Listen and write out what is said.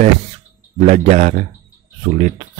Belajar sulit.